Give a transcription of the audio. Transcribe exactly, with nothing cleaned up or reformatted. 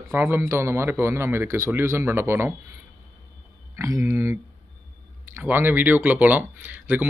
Problem தகுந்த மாதிரி இப்போ வந்து நம்ம இதுக்கு சொல்யூஷன் பண்ண போகிறோம். வாங்க வீடியோக்குள்ளே போகலாம். இதுக்கு.